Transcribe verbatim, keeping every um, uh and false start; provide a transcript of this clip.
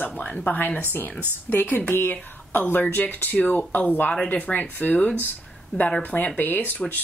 Someone behind the scenes. They could be allergic to a lot of different foods that are plant-based, which